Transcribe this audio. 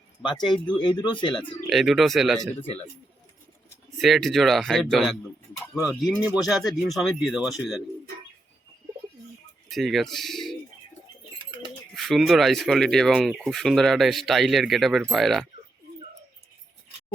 বাচ্চা এই দুটো সেল আছে। এই দুটো সেল আছে। এই দুটো সেল আছে। সেট জোড়া। একদম। সেট জোড়া একদম। পুরো ডিম নিয়ে বসে আছে, ডিম সমেত দিয়ে দেবো, অসুবিধা নেই। ঠিক আছে। সুন্দর আইস কোয়ালিটি এবং খুব সুন্দর একটা স্টাইলের গেটআপের পায়রা।